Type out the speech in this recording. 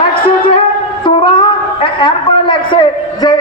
লেখছে যে তোরা, এরপরে লেখছে যে।